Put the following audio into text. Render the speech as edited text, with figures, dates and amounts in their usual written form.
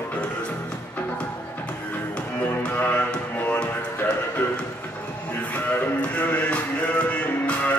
Business. Give you one more night, one more night to get this. We've had a million, million nights.